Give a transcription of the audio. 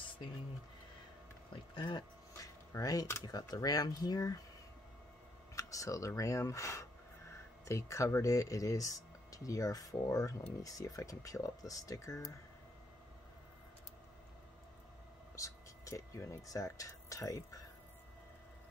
Thing like that. Alright, you got the RAM here. So the RAM, they covered it. It is DDR4. Let me see if I can peel up the sticker so I can get you an exact type.